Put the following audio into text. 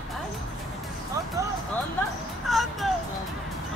Ondo. Ondo. Ondo.